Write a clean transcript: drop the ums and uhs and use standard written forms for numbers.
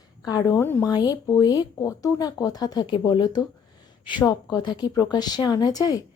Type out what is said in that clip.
কারণ মায়ে পোয়ে কত না কথা থাকে বলো তো, সব কথা কি প্রকাশ্যে আনা যায়?